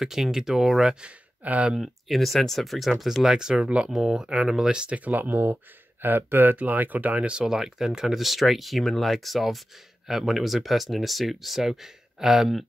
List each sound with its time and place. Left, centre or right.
0.0 s speech: centre
1.0 s speech: right
1.8 s speech: centre
3.3 s speech: centre
4.9 s speech: right
7.3 s speech: centre